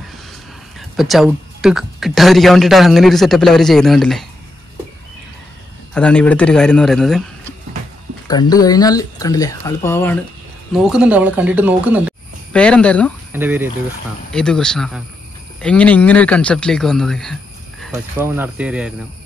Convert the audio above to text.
ഇപ്പം ചവിട്ട് കിട്ടാതിരിക്കാൻ വേണ്ടിയിട്ടാണ് അങ്ങനെ ഒരു സെറ്റപ്പിൽ അവർ ചെയ്യുന്നത് കണ്ടില്ലേ. അതാണ് ഇവിടുത്തെ ഒരു കാര്യം എന്ന് പറയുന്നത്. കണ്ടു കഴിഞ്ഞാൽ കണ്ടില്ലേ, ആൾ പാവാണ്, നോക്കുന്നുണ്ട്, അവളെ കണ്ടിട്ട് നോക്കുന്നുണ്ട്. പേരെന്തായിരുന്നു? എന്റെ പേര് യദുകൃഷ്ണ. യദുകൃഷ്ണ. എങ്ങനെ ഇങ്ങനെ ഒരു കൺസെപ്റ്റിലേക്ക് വന്നത്? പശുഫാം നടത്തി വരികയായിരുന്നു.